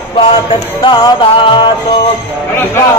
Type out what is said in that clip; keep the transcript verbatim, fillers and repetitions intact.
ददातु।